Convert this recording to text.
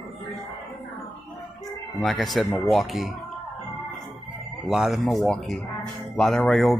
And like I said, Milwaukee. A lot of Milwaukee. A lot of Ryobi.